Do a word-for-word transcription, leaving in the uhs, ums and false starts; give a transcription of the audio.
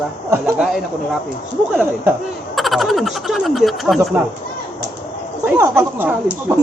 Alagain ako ni Raffy. Subukan natin. Challenge, challenge, challenge. Pasok na. Pasok na, pasok na. Challenge you.